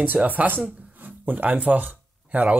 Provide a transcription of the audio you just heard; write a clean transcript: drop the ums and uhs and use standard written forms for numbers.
Zu erfassen und einfach heraus.